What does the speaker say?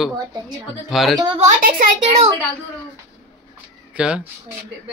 बहुत अच्छा। भारत तो मैं बहुत एक्साइटेड हूँ। क्या?